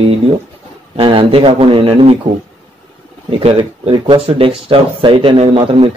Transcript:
Video. And అంతేకాకుండా ఏంటంటే మీకు ఇక్కడ request desktop site అనేది మాత్రం మీరు.